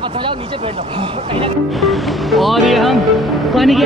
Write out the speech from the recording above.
और ये हम पानी की।